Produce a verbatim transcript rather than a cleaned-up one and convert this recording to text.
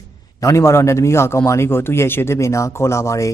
နောက်နေ့မှာတော့နတ်သမီးကကောင်မလေးကိုသူ့ရဲ့ရွှေသစ်ပင်နားခေါ်လာပါတယ်။